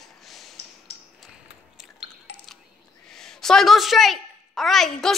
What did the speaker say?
So I go straight. All right, go.